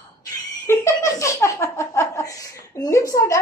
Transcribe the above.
Nibsa.